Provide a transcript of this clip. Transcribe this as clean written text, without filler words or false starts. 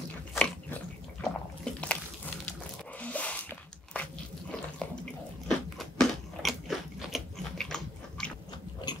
(no speech)